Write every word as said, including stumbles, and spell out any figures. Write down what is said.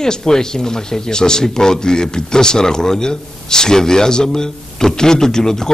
Που έχει η νομαρχιακή. Σας είπα ότι επί τέσσερα χρόνια σχεδιάζαμε το τρίτο κοινοτικό.